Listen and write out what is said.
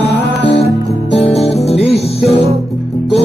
Nisyo.